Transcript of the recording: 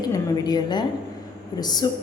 நம்ம வீடியோவில் ஒரு.